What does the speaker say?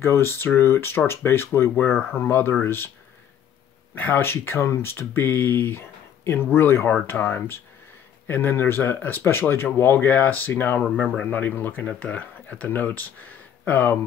Goes through, it starts basically where her mother is, how she comes to be in really hard times. And then there's a Special Agent Wolgast. See, now I remember, I'm not even looking at the notes.